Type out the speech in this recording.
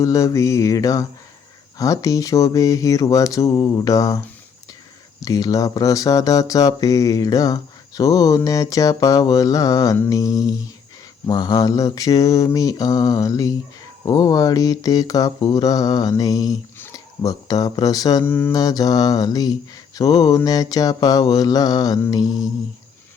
विडा, हाती शोभे हिरवा चुडा. दिला प्रसादाचा पेढा सोन्याच्या पावलांनी. महालक्ष्मी आली ओवाळी ते कापुराने. भक्ता प्रसन्न झाली सोन्याच्या पावलांनी.